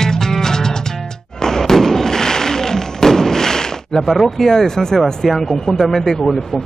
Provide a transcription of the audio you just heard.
La parroquia de San Sebastián, conjuntamente con el